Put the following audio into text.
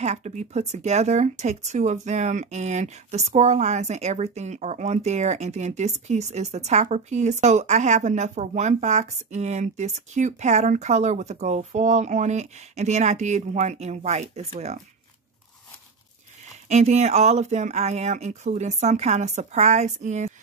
Have to be put together. Take two of them, and the score lines and everything are on there. And then this piece is the topper piece. So I have enough for one box in this cute pattern color with a gold foil on it. And then I did one in white as well. And then all of them I am including some kind of surprise in.